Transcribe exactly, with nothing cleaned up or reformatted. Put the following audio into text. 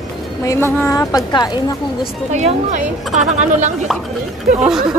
May mga pagkain akong gusto. Kaya nga eh. Parang ano lang, duty free. Oh.